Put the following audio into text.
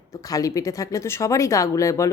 তো খালি পেটে থাকলে তো সবারই গা গুলায় বলো।